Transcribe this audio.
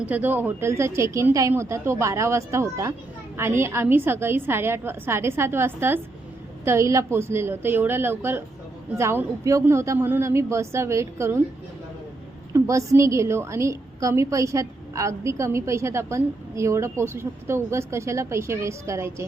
आमचा जो हॉटेलचा check in time होता तो 12 वाजता होता आणि आम्ही सकाळी 8:30, 7:30 वाजताच तळीला पोचलेलो. तर एवढ्या लवकर जाऊन उपयोग नव्हता, म्हणून आम्ही बसचा वेट करून बसने गेलो आणि कमी पैशात, अगदी कमी पैशात आपण एवढं पोचू शकतो, तर उगाच कशाला पैसे वेस्ट करायचे.